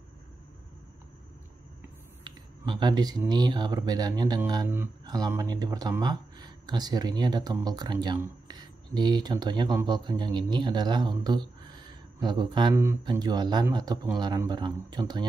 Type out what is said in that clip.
Maka di sini perbedaannya dengan halaman ini pertama, kasir ini ada tombol keranjang. Jadi contohnya tombol keranjang ini adalah untuk melakukan penjualan atau pengeluaran barang. Contohnya.